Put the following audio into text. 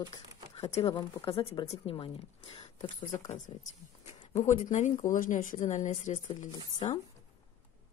Вот хотела вам показать, обратить внимание. Так что заказывайте. Выходит новинка, увлажняющее тональное средство для лица.